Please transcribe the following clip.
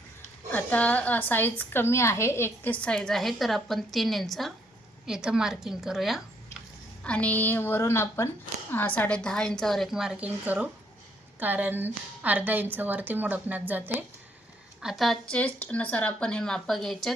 आता साईज कमी आहे, 31 साईज आहे, तर आपण 3 इंच इथं मार्किंग करूया आणि वरून आपण 10.5 इंचावर एक मार्किंग करू, कारण अर्धा इंच वरती मुडपण्यात जाते. आता चेस्टनुसार आपण हे मापं घ्यायचे.